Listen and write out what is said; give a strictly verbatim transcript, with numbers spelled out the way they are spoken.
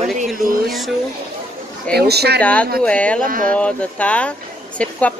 Olha que luxo. É o cuidado, ela, moda, tá? Sempre com a